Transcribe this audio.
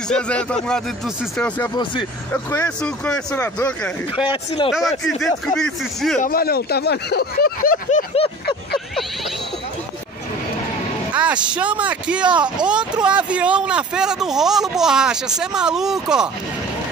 Dias aí eu tava lá dentro do sistema, assim, ela falou assim, eu conheço um colecionador, cara. Conhece não. Tava aqui dentro comigo esses dias. Tava não, tava não. A chama aqui, ó, outro avião na Feira do Rolo, borracha. Cê é maluco, ó.